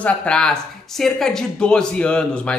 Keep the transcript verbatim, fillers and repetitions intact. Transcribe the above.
Atrás, cerca de doze anos mais.